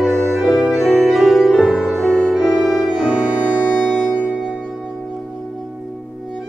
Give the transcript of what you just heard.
(no speech)